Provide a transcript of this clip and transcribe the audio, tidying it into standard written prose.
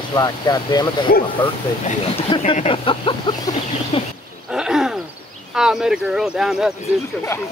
Like, God damn it, that was my birthday gift. I met a girl down at the disco. She